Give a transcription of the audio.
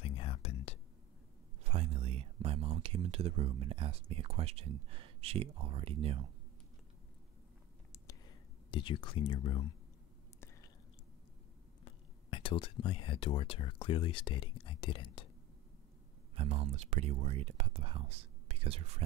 Happened. Finally, my mom came into the room and asked me a question she already knew. Did you clean your room? I tilted my head towards her, clearly stating I didn't. My mom was pretty worried about the house because her friend.